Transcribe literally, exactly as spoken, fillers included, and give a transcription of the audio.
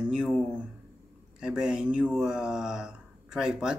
New, I buy a new uh, tripod.